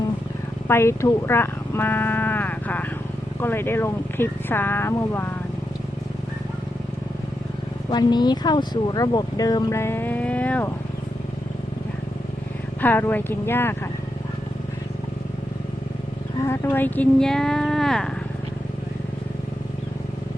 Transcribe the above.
ไปธุระมาค่ะ ก็เลยได้ลงคลิปช้าเมื่อวาน วันนี้เข้าสู่ระบบเดิมแล้ว พารวยกินหญ้าค่ะ พารวยกินหญ้า